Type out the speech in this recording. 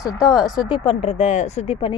சுத்தி பண்ணுறத சுத்தி பண்ணி.